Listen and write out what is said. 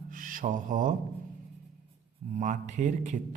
সহ মাঠের ক্ষেত্র।